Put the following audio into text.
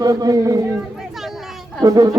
Sunil.